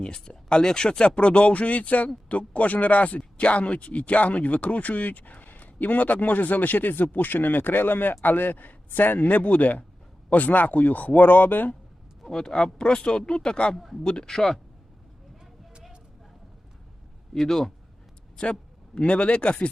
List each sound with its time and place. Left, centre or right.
0.0 s speech: centre; by 11.8 s left
12.2 s speech: centre
13.7 s speech: centre
14.0 s speech: left
17.4 s speech: centre
18.9 s speech: left